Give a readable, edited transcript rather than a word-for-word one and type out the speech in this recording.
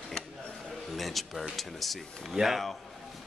In Lynchburg, Tennessee. Yep. Now,